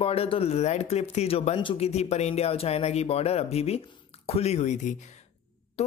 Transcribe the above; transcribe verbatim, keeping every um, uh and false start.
Border तो red Cliff थी जो बन चुकी थी, पर इंडिया और चाइना की बॉर्डर अभी भी खुली हुई थी। तो।